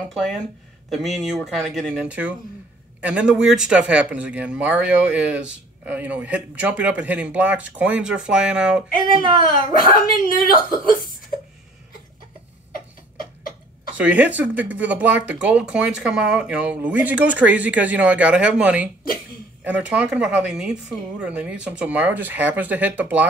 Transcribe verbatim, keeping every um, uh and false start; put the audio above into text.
Playing that me and you were kind of getting into. Mm-hmm. And then the weird stuff happens again. Mario is, uh, you know, hit, jumping up and hitting blocks. Coins are flying out. And then uh, ramen noodles. So he hits the, the, the block. The gold coins come out. You know, Luigi goes crazy because, you know, I gotta have money. And they're talking about how they need food and they need some. So Mario just happens to hit the block.